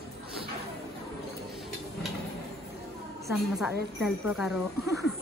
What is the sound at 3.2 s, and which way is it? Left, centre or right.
Speech, centre.